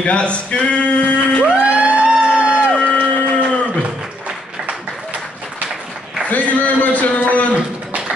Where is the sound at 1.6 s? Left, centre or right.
Right.